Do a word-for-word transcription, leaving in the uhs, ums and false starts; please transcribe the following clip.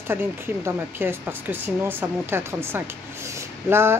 Installé une clim dans ma pièce parce que sinon ça montait à trente-cinq. Là,